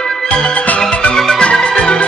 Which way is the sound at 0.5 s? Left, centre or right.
Left.